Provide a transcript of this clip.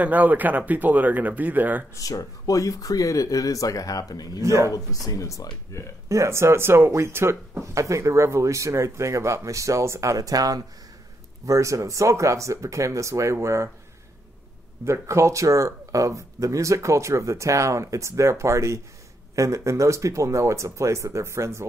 Know the kind of people that are going to be there. Sure. Well, you've created, it is like a happening. You know what the scene is like. Yeah. Yeah. So we took, I think the revolutionary thing about Michelle's out of town version of the Soul Claps, it became this way where the culture of the music culture of the town, it's their party, and those people know it's a place that their friends will